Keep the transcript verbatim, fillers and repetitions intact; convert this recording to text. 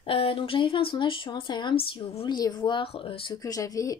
Euh, donc j'avais fait un sondage sur Instagram si vous vouliez voir euh, ce que j'avais.